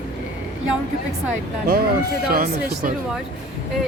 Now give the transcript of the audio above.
Yavru köpek sahiplendim. Aa, Onun tedavi süreçleri şahane, süper. var.